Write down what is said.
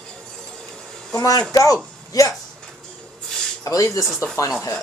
Come on, go! Yes! I believe this is the final head.